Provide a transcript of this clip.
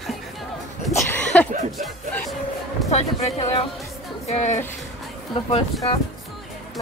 Čaute priatelia, do Poľska.